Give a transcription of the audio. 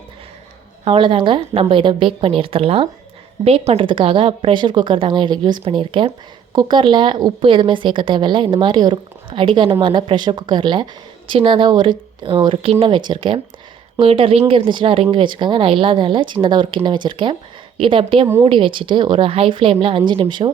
அவ்வளோதாங்க, நம்ம இதை பேக் பண்ணி எடுத்துடலாம். பேக் பண்ணுறதுக்காக ப்ரெஷர் குக்கர் தாங்க யூஸ் பண்ணியிருக்கேன். குக்கரில் உப்பு எதுவுமே சேர்க்க தேவையில்லை. இந்த மாதிரி ஒரு அடிகனமான ப்ரெஷர் குக்கரில் சின்னதாக ஒரு கிண்ணம் வச்சுருக்கேன். உங்கள்கிட்ட ரிங் இருந்துச்சுன்னா ரிங் வச்சுக்கோங்க. நான் இல்லாதனால சின்னதாக ஒரு கிண்ணம் வச்சுருக்கேன். இதை அப்படியே மூடி வச்சுட்டு ஒரு ஹை ஃப்ளேமில் 5 நிமிஷம்.